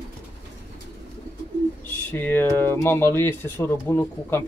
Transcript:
Și mama lui este soră bună cu campionul.